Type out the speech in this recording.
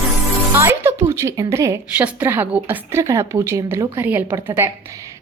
ಆಯುಧ ಪೂಜೆ ಎಂದರೆ ಶಸ್ತ್ರ ಹಾಗೂ ಅಸ್ತ್ರಗಳ ಪೂಜೆ ಎಂದಲೂ ಕರೆಯಲ್ಪಡ್ತದೆ.